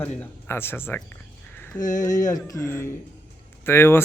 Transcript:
পারি না। আচ্ছা যাক, এই আর কি। তো এই।